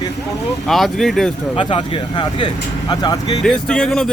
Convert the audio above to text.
Test করবো। আজকেই test হবে। আচ্ছা আজকে, হ্যাঁ আজকে, আচ্ছা আজকেই টেস্টিংয়ে কোনো।